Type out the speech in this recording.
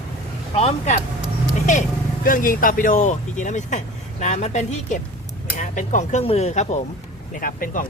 พร้อมกับนี่เครื่องยิงตอร์ปิโดจริงๆแล้วไม่ใช่นะมันเป็นที่เก็บนะฮะเป็นกล่องเครื่องมือครับผมนะครับเป็นกล่อง